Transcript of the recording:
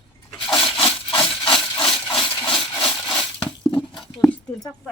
तेल टाकू.